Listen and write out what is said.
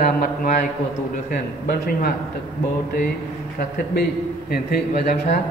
Mặt ngoài của tủ điều khiển bơm sinh hoạt được bố trí các thiết bị hiển thị và giám sát.